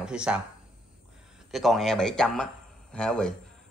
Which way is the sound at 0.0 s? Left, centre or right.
Centre.